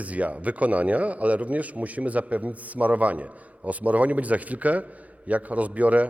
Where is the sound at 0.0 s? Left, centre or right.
Right.